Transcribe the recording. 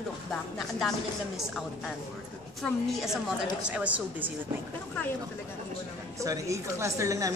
Look back na ang dami niyang na-miss out on from me as a mother because I was so busy with my Pero kaya mo talaga iwan naman. Sorry, i-cluster lang namin.